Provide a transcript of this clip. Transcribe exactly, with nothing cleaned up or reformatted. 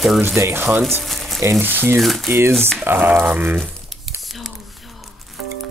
Thursday Hunt. And here is um,